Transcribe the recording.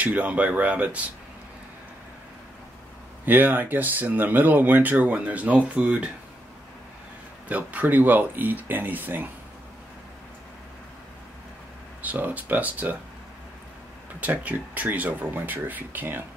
Chewed on by rabbits. Yeah, I guess in the middle of winter when there's no food, they'll pretty well eat anything. So it's best to protect your trees over winter if you can.